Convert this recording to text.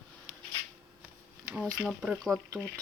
Ось, наприклад, тут.